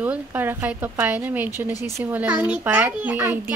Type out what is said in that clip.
Para kahit papaano medyo nasisimulan na ni Pat, may idea.